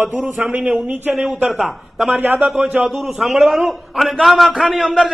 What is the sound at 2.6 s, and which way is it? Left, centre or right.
A man's voice, centre.